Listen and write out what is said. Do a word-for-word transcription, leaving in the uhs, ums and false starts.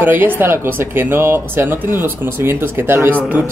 Pero ahí está la cosa, que no, o sea, no tienen los conocimientos que tal vez tú Ah, no, no.